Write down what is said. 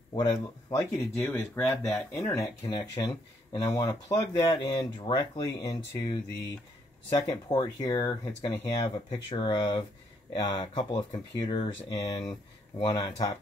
What I'd like you to do is grab that internet connection, and I want to plug that in directly into the second port here. It's going to have a picture of a couple of computers and one on top.